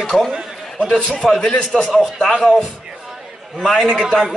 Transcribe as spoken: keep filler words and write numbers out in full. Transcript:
Gekommen und der Zufall will es, dass auch darauf meine Gedanken.